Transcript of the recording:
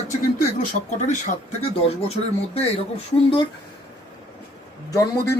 কিন্তু এগুলো সবকটারই 7 থেকে 10 বছরের মধ্যে এরকম সুন্দর জন্মদিন।